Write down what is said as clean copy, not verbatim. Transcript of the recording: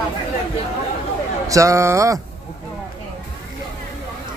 자.